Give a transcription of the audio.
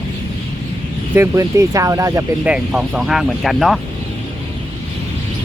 ซึ่งพื้นที่เช่าน่าจะเป็นแบ่งของสองห้างเหมือนกันเนาะ